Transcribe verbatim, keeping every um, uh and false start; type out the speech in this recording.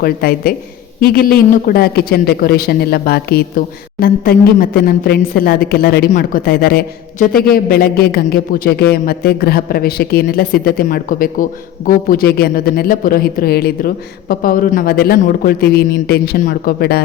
ಕೊಳ್ತಾ ಇದ್ದೆ. ಈಗಿಲ್ಲಿ ಇನ್ನೂ ಕೂಡ ಕಿಚನ್ ಡೆಕೋರೇಷನ್ ಎಲ್ಲ ಬಾಕಿ ಇತ್ತು. ನನ್ನ ತಂಗಿ ಮತ್ತು ನನ್ನ ಫ್ರೆಂಡ್ಸ್ ಎಲ್ಲ ಅದಕ್ಕೆಲ್ಲ ರೆಡಿ ಮಾಡ್ಕೋತಾ ಇದ್ದಾರೆ. ಜೊತೆಗೆ ಬೆಳಗ್ಗೆ ಗಂಗೆ ಪೂಜೆಗೆ ಮತ್ತು ಗೃಹ ಪ್ರವೇಶಕ್ಕೆ ಏನೆಲ್ಲ ಸಿದ್ಧತೆ ಮಾಡ್ಕೋಬೇಕು, ಗೋ ಪೂಜೆಗೆ ಅನ್ನೋದನ್ನೆಲ್ಲ ಪುರೋಹಿತರು ಹೇಳಿದರು. ಪಾಪ ಅವರು, ನಾವು ಅದೆಲ್ಲ ನೋಡ್ಕೊಳ್ತೀವಿ, ನೀನು ಟೆನ್ಷನ್ ಮಾಡ್ಕೋಬೇಡ.